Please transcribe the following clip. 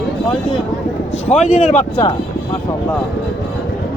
6 দিনের বাচ্চা, মাশাআল্লাহ।